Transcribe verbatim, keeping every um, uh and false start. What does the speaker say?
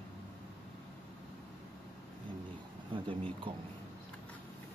ไม่มีน่าจะมีกล่อง